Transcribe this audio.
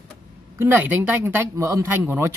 Cứ nảy tanh tách tanh tách mà âm thanh của nó.